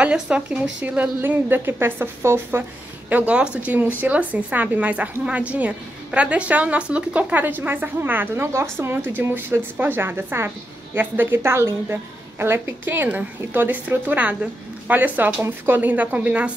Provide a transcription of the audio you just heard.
Olha só que mochila linda, que peça fofa. Eu gosto de mochila assim, sabe? Mais arrumadinha, pra deixar o nosso look com cara de mais arrumado. Não gosto muito de mochila despojada, sabe? E essa daqui tá linda. Ela é pequena e toda estruturada. Olha só como ficou linda a combinação.